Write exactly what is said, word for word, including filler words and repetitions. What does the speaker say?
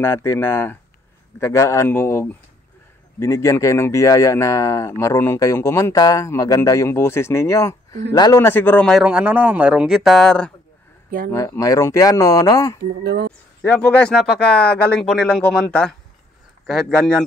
Natin na tagaan mo og binigyan kayo ng biyaya na marunong kayong kumanta, maganda yung boses ninyo. Lalo na siguro mayroong ano no, mayroong gitar, Piano. may- mayroong piano, no? Yan po guys, napakagaling po nilang kumanta. Kahit ganyan.